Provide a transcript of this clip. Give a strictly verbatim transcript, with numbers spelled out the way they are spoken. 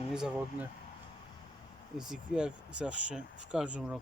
Niezawodny. Jest jak zawsze w każdym roku.